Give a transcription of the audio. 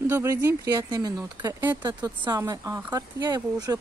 Добрый день, приятная минутка. Это тот самый ахарт. Я его уже